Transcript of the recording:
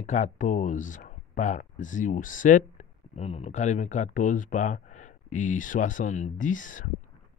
94 pa 07, non, non, non, 94 pa 70.